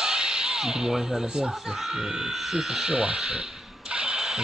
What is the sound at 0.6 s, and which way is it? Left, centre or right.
Speech, centre.